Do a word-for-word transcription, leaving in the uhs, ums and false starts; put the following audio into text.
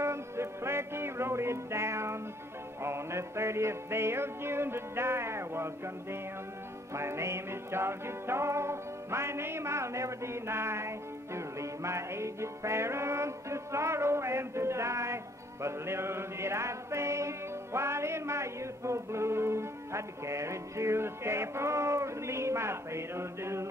The clerk, he wrote it down. On the thirtieth day of June to die I was condemned. My name is Charles Eutaw, my name I'll never deny. To leave my aged parents to sorrow and to die. But little did I think, while in my youthful bloom, I'd be carried to the scaffold to meet my fatal doom.